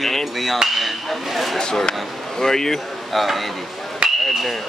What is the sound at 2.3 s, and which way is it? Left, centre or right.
Hammer, centre.